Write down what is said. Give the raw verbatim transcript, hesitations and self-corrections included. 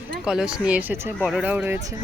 কলস নিয়ে এসেছে, বড়রাও রয়েছে।